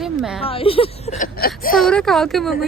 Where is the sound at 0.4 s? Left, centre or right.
Centre.